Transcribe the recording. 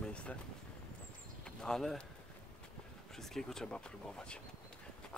Miejsce. No ale wszystkiego trzeba próbować.